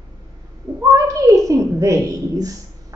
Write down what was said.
Why do you think these